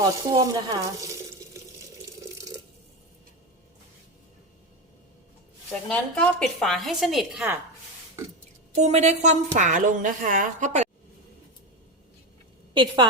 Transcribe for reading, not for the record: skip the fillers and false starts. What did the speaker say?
อท่วมนะคะ จากนั้นก็ปิดฝาให้สนิทค่ะ ปูไม่ได้คว่ำฝาลงนะคะเพราะ ปิดฝา